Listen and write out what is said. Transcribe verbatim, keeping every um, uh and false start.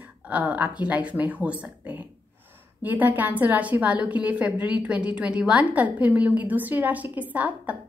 आपकी लाइफ में हो सकते हैं। ये था कैंसर राशि वालों के लिए फरवरी twenty twenty one. कल फिर मिलूंगी दूसरी राशि के साथ, तब।